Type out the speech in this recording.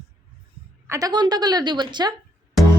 आता कोणता कलर देऊ बच्चा?